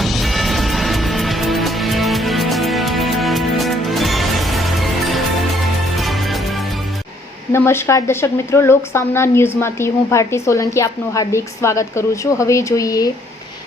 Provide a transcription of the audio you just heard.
નમસ્કાર દર્શક મિત્રો, લોક સામના ન્યૂઝમાંથી હું ભારતી સોલંકી આપનું હાર્દિક સ્વાગત કરું છું. હવે જોઈએ.